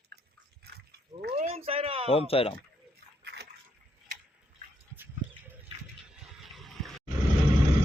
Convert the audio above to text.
Om Sairam. Om Sairam.